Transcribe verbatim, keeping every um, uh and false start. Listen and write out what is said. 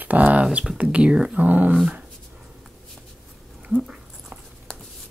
Five, let's put the gear on.